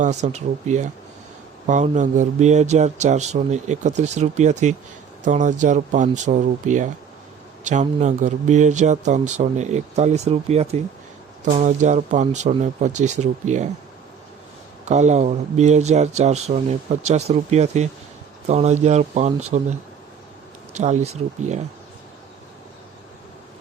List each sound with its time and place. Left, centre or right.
0.0 s speech: right
14.8 s speech: right
20.7 s speech: right